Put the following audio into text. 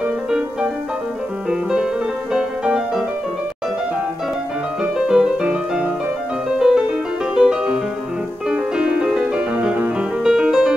(no speech)